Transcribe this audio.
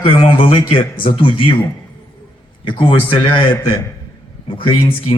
Дякую вам велике за ту віру, яку ви вселяєте в український.